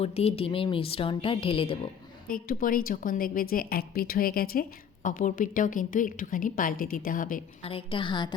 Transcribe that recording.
দিয়ে ডিমের মিশ্রণটা ঢেলে দেবো। একটু পরেই যখন দেখবে যে এক পিঠ হয়ে গেছে, অপর পিঠটাও কিন্তু একটুখানি পাল্টে দিতে হবে। আর একটা হাত।